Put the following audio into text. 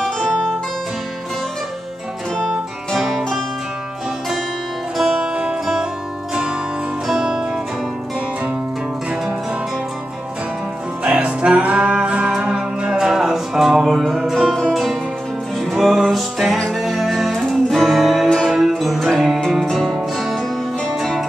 Last time that I saw her, she was standing in the rain.